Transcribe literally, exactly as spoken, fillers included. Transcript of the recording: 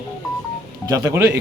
যাতে করে।